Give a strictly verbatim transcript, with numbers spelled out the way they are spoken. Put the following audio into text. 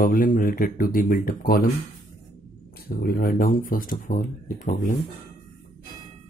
Problem related to the built up column. So we'll write down first of all the problem.